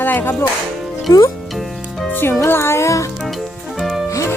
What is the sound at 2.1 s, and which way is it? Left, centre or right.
Speech, left.